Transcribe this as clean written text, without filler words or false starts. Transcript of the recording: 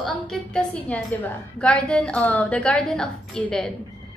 Ang cute kasi niya, di ba? The Garden of Eden.